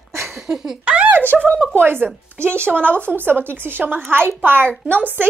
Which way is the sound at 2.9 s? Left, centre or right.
Left.